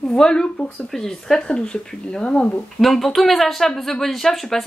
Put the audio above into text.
Voilà pour ce pull, il est très très doux ce pull, il est vraiment beau. Donc pour tous mes achats The Body Shop, je suis passée